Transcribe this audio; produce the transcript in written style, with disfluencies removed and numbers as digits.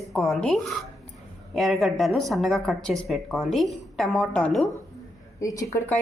పెట్టుకోవాలి. ఎర్రగడ్డలు సన్నగా కట్ చేసి పెట్టుకోవాలి. టమోటాలు, ఇది చిక్కుడుకాయ.